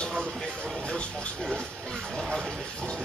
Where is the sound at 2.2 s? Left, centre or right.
Centre.